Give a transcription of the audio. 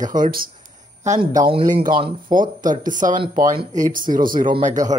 MHz and downlink on 437.800 MHz.